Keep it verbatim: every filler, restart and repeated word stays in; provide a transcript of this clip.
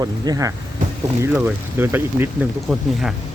นี่ฮะ ตรงนี้เลยเดินไปอีกนิดนึงทุกคนนี่ฮะ